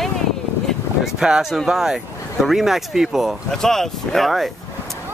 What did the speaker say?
Just passing by. The RE/MAX people. That's us. Yeah. All right.